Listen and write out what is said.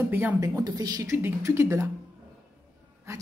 Un pays en bain, on te fait chier, tu quittes de là.